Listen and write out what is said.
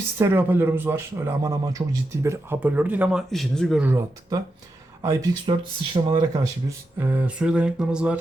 Stereo hoparlörümüz var. Öyle aman aman çok ciddi bir hoparlör değil ama işinizi görür rahatlıkla. IPX4 sıçramalara karşı bir suya dayanıklılığımız var.